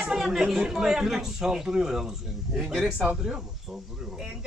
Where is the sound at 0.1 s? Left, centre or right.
Centre.